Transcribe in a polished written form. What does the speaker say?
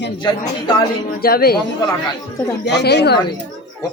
জয়ন্তী কালী যাবে? মঙ্গলা কালী সেই ঘরে।